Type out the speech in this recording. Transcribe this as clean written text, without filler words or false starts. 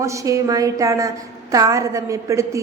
മോശയുമായിട്ടാണ് താരതമ്യപ്പെടുത്തി.